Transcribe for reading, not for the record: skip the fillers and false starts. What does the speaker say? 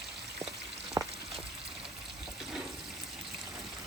(no speech)